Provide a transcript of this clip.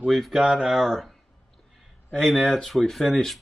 We've got our ANETs. We finished